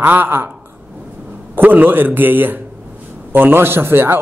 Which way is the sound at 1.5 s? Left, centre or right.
Right.